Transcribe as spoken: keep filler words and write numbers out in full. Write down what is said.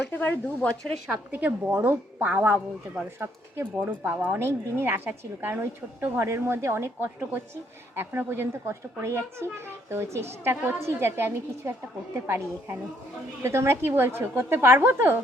বলতে পারো দু বছরের সব থেকে বড় পাওয়া, বলতে পারো সব থেকে বড় পাওয়া। অনেক দিনের আশা ছিল, কারণ ওই ছোট্ট ঘরের মধ্যে অনেক কষ্ট করছি, এখনও পর্যন্ত কষ্ট করে যাচ্ছি। তো চেষ্টা করছি যাতে আমি কিছু একটা করতে পারি এখানে। তো তোমরা কি বলছো, করতে পারবো তো?